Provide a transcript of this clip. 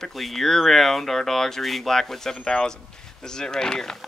Typically year-round, our dogs are eating Blackwood 7000. This is it right here.